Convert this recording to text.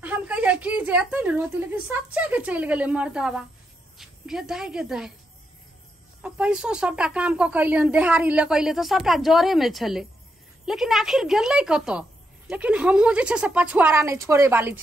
हम कहियै कि जे एतै ने रहतै, लेकिन सच्चे के चलि गेलै मर्दाबा। गे दाइ गे दाइ, आ पैसो सबटा काम कऽ के अयलै हन, देहारी लऽ कऽ अयलै तऽ सबटा जरेमे छलै, लेकिन आखिर गेलै कतऽ? लेकिन हमहूँ जे छै से पछुआरा नहि छोड़े वाली।